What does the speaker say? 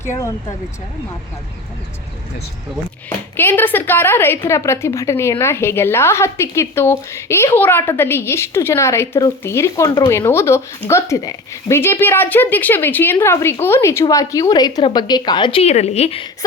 ಕೇಳುವಂಥ ವಿಚಾರ, ಮಾತನಾಡುವಂಥ ವಿಚಾರ. ಕೇಂದ್ರ ಸರ್ಕಾರ ರೈತರ ಪ್ರತಿಭಟನೆಯನ್ನ ಹೇಗೆಲ್ಲ ಹತ್ತಿಕ್ಕಿತ್ತು, ಈ ಹೋರಾಟದಲ್ಲಿ ಎಷ್ಟು ಜನ ರೈತರು ತೀರಿಕೊಂಡ್ರು ಎನ್ನುವುದು ಗೊತ್ತಿದೆ. ಬಿಜೆಪಿ ರಾಜ್ಯಾಧ್ಯಕ್ಷ ವಿಜಯೇಂದ್ರ ಅವರಿಗೂ ನಿಜವಾಗಿಯೂ ರೈತರ ಬಗ್ಗೆ ಕಾಳಜಿ ಇರಲಿ.